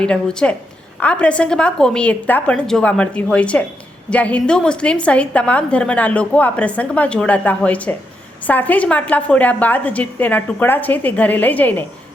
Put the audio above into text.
રહ્યું છે. આ પ્રસંગમાં કોમી એકતા પણ જોવા મળતી હોય છે, જ્યાં હિન્દુ, મુસ્લિમ સહિત તમામ ધર્મના લોકો આ પ્રસંગમાં જોડાતા હોય છે. સાથે જ માટલા ફોડ્યા બાદ જે તેના ટુકડા છે તે ઘરે લઈ જઈને.